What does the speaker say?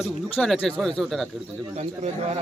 બધું નુકસાન જ છે, 100% ખેડૂતોને.